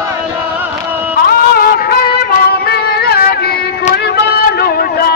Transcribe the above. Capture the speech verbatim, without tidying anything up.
खैमों में लगी कुर्बान।